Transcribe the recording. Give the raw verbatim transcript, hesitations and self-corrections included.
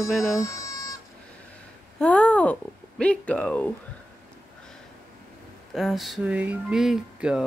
Better. Oh, Miko. Actually, Miko.